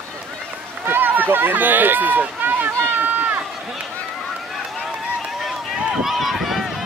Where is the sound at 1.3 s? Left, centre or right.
Right.